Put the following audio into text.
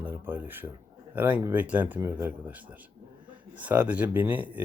Paylaşıyorum. Herhangi bir beklentim yok arkadaşlar. Sadece beni